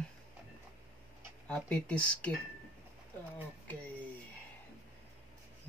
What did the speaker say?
API test kit. Okay.